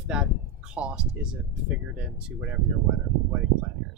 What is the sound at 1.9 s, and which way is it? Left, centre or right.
Speech, centre.